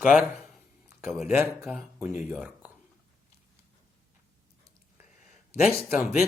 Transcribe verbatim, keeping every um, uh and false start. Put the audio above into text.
Кар, кавалерка у Нью-Йорку. Десь там.